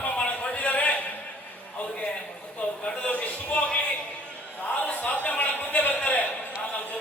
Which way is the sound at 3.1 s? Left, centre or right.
Left.